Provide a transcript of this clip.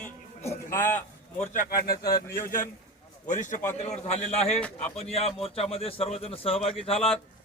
हा मोर्चा काढण्याचं नियोजन वरिष्ठ पातळीवर झालेलं आहे. आपण या मोर्चामध्ये सर्वजण सहभागी झालात.